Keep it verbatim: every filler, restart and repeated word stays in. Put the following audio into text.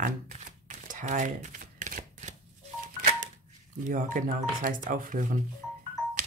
Anteil. Ja, genau, das heißt aufhören.